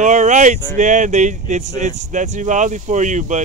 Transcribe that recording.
All right, man. That's Uvalde for you, but.